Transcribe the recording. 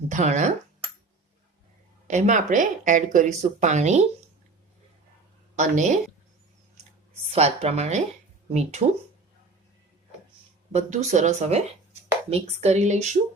ધાણા. એમાં આપણે એડ કરીશું પાણી અને સ્વાદ પ્રમાણે મીઠું. બધું સરસ હવે મિક્સ કરી લઈશું.